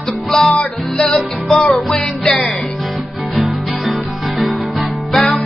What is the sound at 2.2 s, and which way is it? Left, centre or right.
Music, left.